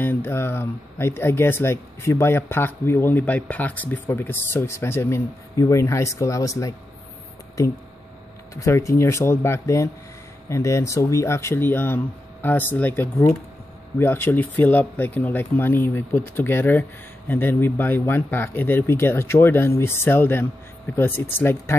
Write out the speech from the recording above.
And I guess like if you buy a pack, we only buy packs before because it's so expensive. I mean, we were in high school. I was like, I think 13 years old back then. And then so we actually, as like a group, we actually fill up like, you know, like money we put together, and then we buy one pack, and then if we get a Jordan, we sell them because it's like